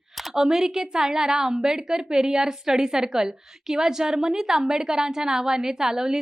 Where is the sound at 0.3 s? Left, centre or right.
Centre.